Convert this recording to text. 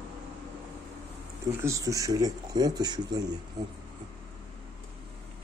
Dur kız dur, şöyle koyak da şuradan ye. Ha.